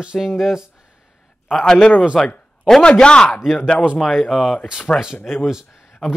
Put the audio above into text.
Seeing this, I literally was like, oh my God! You know, that was my expression. It was, I'm